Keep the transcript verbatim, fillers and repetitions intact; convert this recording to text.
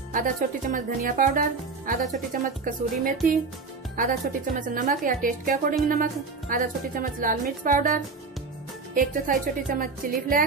आधा छोटी चम्मच धनिया पाउडर, आधा छोटी चम्मच कसूरी मेथी, आधा छोटी चम्मच नमक या टेस्ट के अकॉर्डिंग नमक, आधा छोटी चम्मच लाल मिर्च पाउडर, एक चौथाई छोटी चम्मच चिली फ्लेक्स।